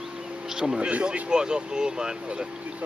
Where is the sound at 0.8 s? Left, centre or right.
Right.